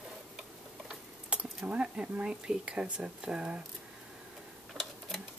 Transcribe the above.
You know what? It might be because of the